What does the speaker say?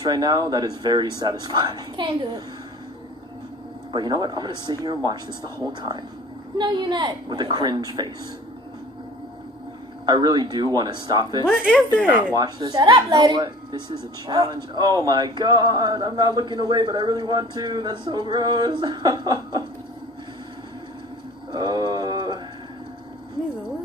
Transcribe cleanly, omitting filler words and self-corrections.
Right now, that is very satisfying. Can't do it. But you know what? I'm gonna sit here and watch this the whole time. No, you're not. With a cringe face. I really do want to stop this. What is it? Not watch this. Shut up, lady. What? This is a challenge. Oh my god. I'm not looking away, but I really want to. That's so gross. Oh.